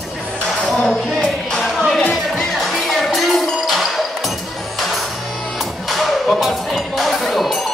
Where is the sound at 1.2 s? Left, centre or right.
Centre.